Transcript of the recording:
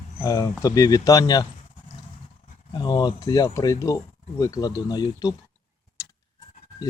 Тобі вітання. От, я прийду, викладу на YouTube. І